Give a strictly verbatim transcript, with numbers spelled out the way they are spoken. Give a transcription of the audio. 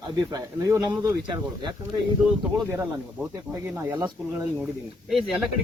ಅಭಿಪ್ರಾಯ. ನೀವು ನಮ್ಮದು ವಿಚಾರಗಳು. ಯಾಕಂದ್ರೆ ಇದು ತಗೊಳ್ಳೋದಿರಲ್ಲ ನೀವು. ಬಹುತೇಕವಾಗಿ ನಾ ಎಲ್ಲ ಸ್ಕೂಲ್ಗಳಲ್ಲಿ ನೋಡಿದ್ದೀನಿ. ಎಲ್ಲ ಕಡೆ.